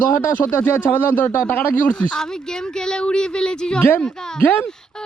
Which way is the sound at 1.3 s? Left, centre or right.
Left.